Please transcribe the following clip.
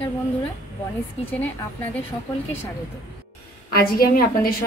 বন্ধুরা, বনিস কিচেনে আপনাদের সকলকে স্বাগত। আজকে আমি আপনাদের